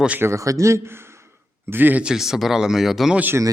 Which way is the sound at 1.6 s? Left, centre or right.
Right.